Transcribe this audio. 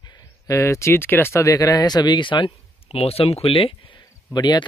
चीज़ के रास्ता देख रहे हैं सभी किसान, मौसम खुले बढ़िया।